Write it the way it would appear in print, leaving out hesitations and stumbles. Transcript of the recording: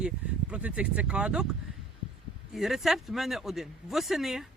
Проти цих цикадок. І рецепт в мене один. Восени.